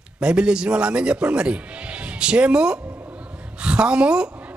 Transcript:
Bible చేసిన వాళ్ళు ఆమె చెప్పండి మరి. షేము, హాము.